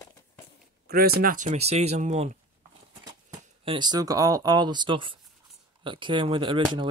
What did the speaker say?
Grey's Anatomy Season 1. And it's still got all the stuff that came with it originally.